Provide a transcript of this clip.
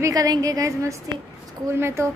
भी करेंगे गाइस मस्ती स्कूल में तो।